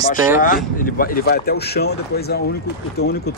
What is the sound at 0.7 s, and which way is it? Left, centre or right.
Speech, left.